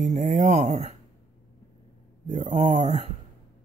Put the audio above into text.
AR. There are.